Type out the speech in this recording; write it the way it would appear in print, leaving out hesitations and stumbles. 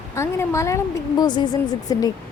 അങ്ങനെ Malayalam big boss season 6-ന്റെ.